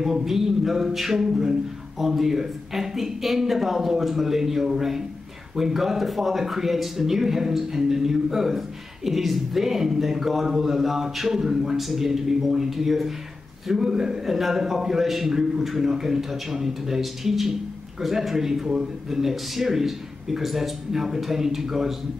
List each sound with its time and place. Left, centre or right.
0.0 s a man's voice: centre